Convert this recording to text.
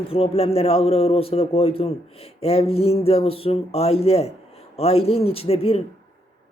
Problemleri ağır ağır olsa da koydun. Evliliğinde olsun, aile. Ailenin içinde bir.